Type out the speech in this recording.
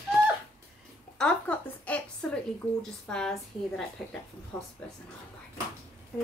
I've got this absolutely gorgeous vase here that I picked up from Hospice, and oh my God,